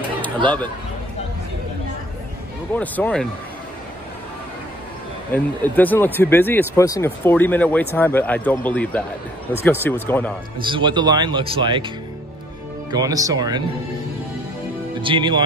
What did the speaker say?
I love it. We're going to Soarin'. And it doesn't look too busy. It's posting a 40-minute wait time, but I don't believe that. Let's go see what's going on. This is what the line looks like. Going to Soarin'. The Genie line.